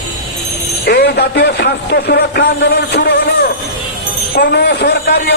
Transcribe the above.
এই জাতীয় স্বাস্থ্য সুরক্ষা আন্দোলন শুরু হলো। কোন সরকারি।